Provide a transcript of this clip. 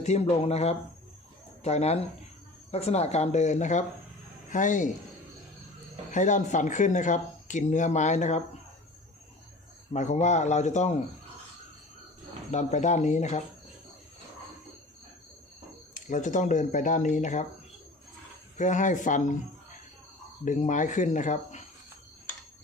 ทิ่มลงนะครับ จากนั้น ลักษณะการเดินนะครับ ให้ด้านฟันขึ้นนะครับ กินเนื้อไม้นะครับ หมายความว่าเราจะต้อง ดันไปด้านนี้นะครับ เราจะต้องเดินไปด้านนี้นะครับ เพื่อให้ฟัน ดึงไม้ขึ้นนะครับ